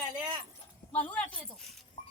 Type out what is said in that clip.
લે. બલૂન હતું એ તો.